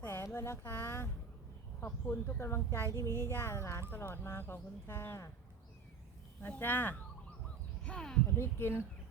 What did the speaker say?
แสด้วยนะคะ ขอบคุณทุกกำลังใจที่มีให้ย่าหลานตลอดมาขอบคุณค่ะ มาจ้า วันนี้กิน